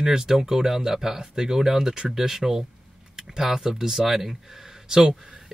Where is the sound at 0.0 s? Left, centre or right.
Right.